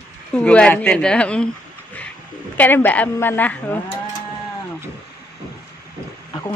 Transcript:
Buan gitu. Kene Mbak Amanah. Wow. Aku.